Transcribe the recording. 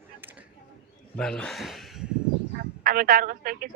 ভালো। আমি কারোর কাছ থেকে কিছু।